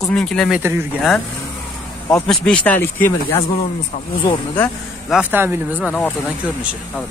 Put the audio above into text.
Ming kilometr yurgan, 65 talik temir gaz ballonimiz ham o'z o'rnida va avtomobilimiz mana orqadan ko'rinishi.